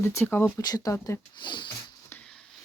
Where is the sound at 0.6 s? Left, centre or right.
Left.